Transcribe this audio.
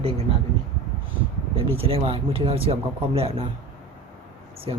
ເດ້ງขึ้นมาแบบนี้ แบบนี้แสดงว่ามือถือเราเชื่อมกับคอมแล้วเนาะ เชื่อม